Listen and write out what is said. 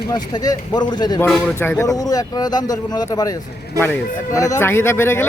মাস থেকে বড় গরু চাহিদা। বড় গরু চাহিদা। বড় গরু একটার দাম 10-15 হাজার টাকা বাড়ে গেছে। বাড়ে গেছে, মানে চাহিদা বেড়ে গেলে।